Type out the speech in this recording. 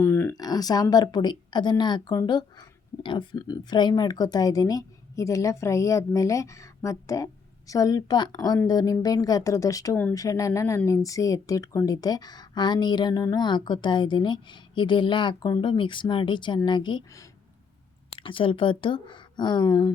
ಸಾಂಬಾರು ಪುಡಿ ಅದನ್ನು ಹಾಕ್ಕೊಂಡು ಫ್ರೈ ಮಾಡ್ಕೋತಾ ಇದ್ದೀನಿ. ಇದೆಲ್ಲ ಫ್ರೈ ಆದಮೇಲೆ ಮತ್ತು ಸ್ವಲ್ಪ ಒಂದು ನಿಂಬೆಹಣ್ಣು ಗಾತ್ರದಷ್ಟು ಹುಣ್ಸೆಹಣ್ಣನ್ನು ನಾನು ನೆನೆಸಿ ಎತ್ತಿಟ್ಕೊಂಡಿದ್ದೆ, ಆ ನೀರನ್ನು ಹಾಕೋತಾ ಇದ್ದೀನಿ. ಇದೆಲ್ಲ ಹಾಕ್ಕೊಂಡು ಮಿಕ್ಸ್ ಮಾಡಿ ಚೆನ್ನಾಗಿ ಸ್ವಲ್ಪ ಹೊತ್ತು.